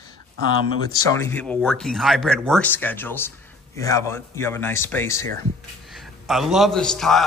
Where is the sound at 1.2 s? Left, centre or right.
Centre.